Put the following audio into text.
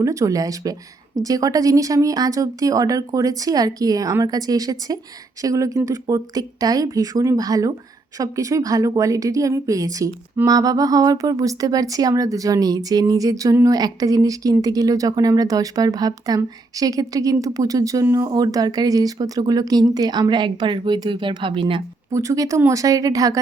চলে আসবে। যে কটা জিনিস আমি আজ অবধি অর্ডার করেছি আর কি আমার কাছে এসেছে, সেগুলো কিন্তু প্রত্যেকটাই ভীষণই ভালো, সব কিছুই ভালো কোয়ালিটিরই আমি পেয়েছি। মা বাবা হওয়ার পর বুঝতে পারছি আমরা দুজনেই যে নিজের জন্য একটা জিনিস কিনতে গেলেও যখন আমরা 10 বার ভাবতাম, সেক্ষেত্রে কিন্তু পুচুর জন্য ওর দরকারি জিনিসপত্রগুলো কিনতে আমরা একবারের বই দুইবার ভাবি না। পুচুকে তো মশারিতে ঢাকা।